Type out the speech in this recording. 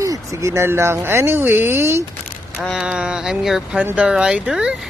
Sige na lang. Anyway, I'm your panda rider.